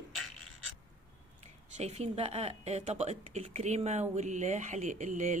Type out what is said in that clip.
شايفين بقى طبقة الكريمة والحليب.